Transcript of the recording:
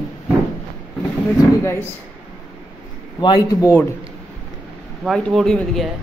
मिल चुकी guys white board, white board भी मिल गया है।